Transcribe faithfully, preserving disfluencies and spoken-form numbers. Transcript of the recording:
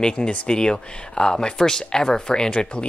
Making this video, uh, my first ever for Android Police.